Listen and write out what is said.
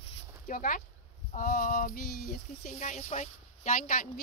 Det var godt. Og jeg skal lige se en gang, jeg tror ikke, jeg har ikke engang.